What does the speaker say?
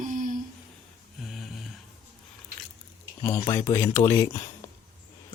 มองไปเพื่อเห็นตัวเลข